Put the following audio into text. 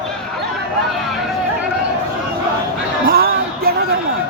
ভাই, দেখা যায় না।